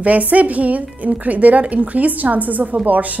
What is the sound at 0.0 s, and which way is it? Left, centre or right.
A woman's voice, right.